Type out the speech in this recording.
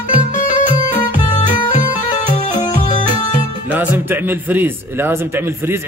لازم تعمل freeze، لازم تعمل freeze.